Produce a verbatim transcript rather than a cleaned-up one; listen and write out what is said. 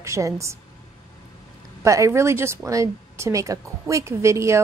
But I really just wanted to make a quick video.